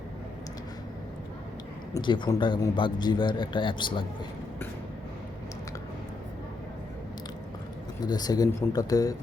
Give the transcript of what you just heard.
যে ফোনটা এবং বাগজিবার একটা অ্যাপস লাগবে। আপনাদের সেকেন্ড ফোনটাতে।